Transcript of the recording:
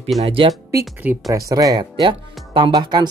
Aja peak refresh rate ya. Tambahkan.